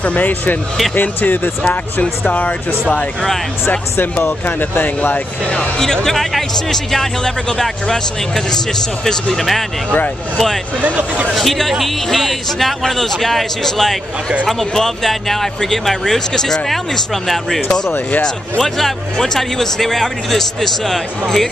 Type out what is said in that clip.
Transformation into this action star, just like sex symbol kind of thing. Like, you know, I seriously doubt he'll ever go back to wrestling because it's just so physically demanding. Right. But he's not one of those guys who's like, I'm above that now, I forget my roots, because his family's from that roots. Totally, yeah. So one time they were having to do this.